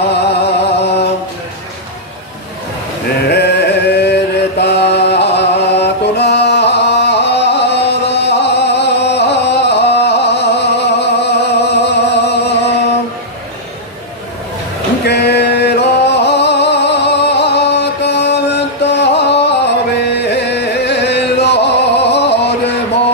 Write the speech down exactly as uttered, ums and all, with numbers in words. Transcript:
Que la cantaben los.